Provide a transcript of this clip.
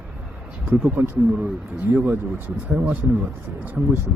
불법 건축물을 이어가지고 지금 사용하시는 것 같아요. 창고실로.